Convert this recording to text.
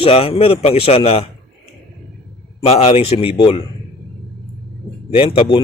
Isa, meron pang isa na maaaring sumibol. Then, tabunan.